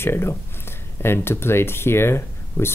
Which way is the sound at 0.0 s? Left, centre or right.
Left.